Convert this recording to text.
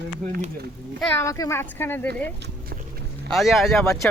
আমাকে মাঝখানে দে রে। আজা আজা বাচ্চা।